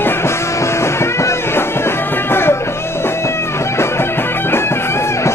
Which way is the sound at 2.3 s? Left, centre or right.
Left.